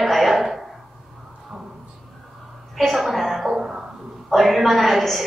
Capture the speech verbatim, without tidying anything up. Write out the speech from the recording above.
과연? 해석은 안 하고 얼마나 하기.